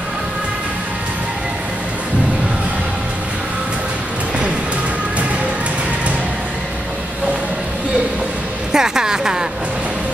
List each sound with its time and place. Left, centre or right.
8.7 s speech: centre